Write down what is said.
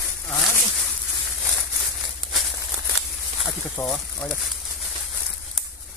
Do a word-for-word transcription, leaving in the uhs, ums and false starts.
A água. Aqui, pessoal, ó, olha.